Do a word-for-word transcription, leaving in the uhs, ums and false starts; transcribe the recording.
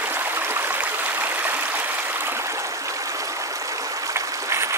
(no speech)